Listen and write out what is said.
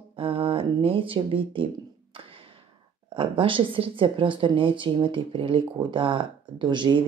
Neće biti, vaše srce prosto neće imati priliku da doživi.